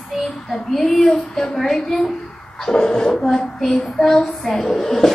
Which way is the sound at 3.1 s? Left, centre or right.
Centre.